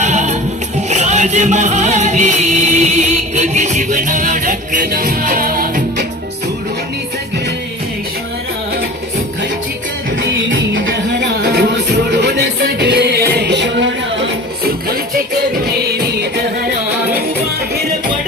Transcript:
राजमहाली कधी जीवन अडकला. सोडून सगळे ऐश्वरा, सुखाची करुणी नींदहरा. सोडून सगळे ऐश्वरा, सुखाची करुणी नींदहरा. बाहेर.